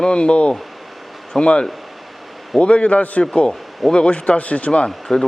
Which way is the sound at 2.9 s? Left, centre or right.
Left.